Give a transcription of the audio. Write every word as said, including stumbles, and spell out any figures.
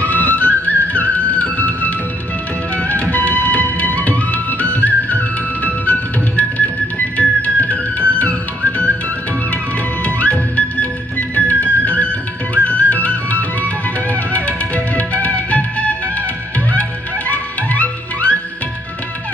(no speech)